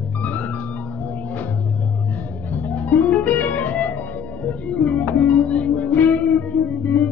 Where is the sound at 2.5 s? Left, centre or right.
Left.